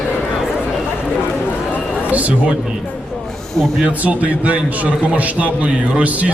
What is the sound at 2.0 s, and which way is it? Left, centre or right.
Speech, right.